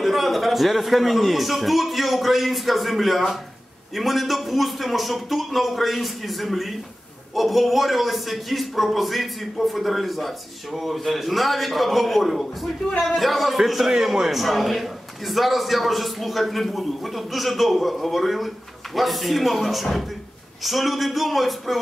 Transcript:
Правда, хорошо. Я говорю, Тому що схаменіться. Тут є українська земля, і ми не допустимо, щоб тут на українській землі обговорювалися якісь пропозиції по федералізації. С чего вы взяли, что Навіть обговорювалися. Культура Я вас дуже Підтримуємо. Чую, і зараз я вас вже слухати не буду. Ви тут дуже довго говорили, вас всі могли чути. Що люди думають з приводу